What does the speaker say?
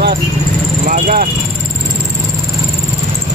Oras, umaga.